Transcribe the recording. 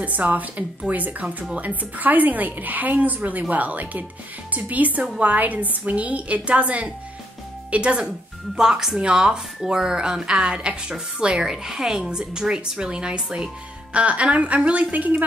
It soft, and boy is it comfortable, and surprisingly it hangs really well. Like, it to be so wide and swingy, it doesn't box me off or add extra flair. It hangs, it drapes really nicely. And I'm really thinking about